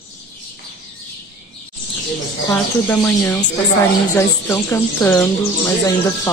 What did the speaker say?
4 da manhã, os passarinhos já estão cantando, mas ainda falta.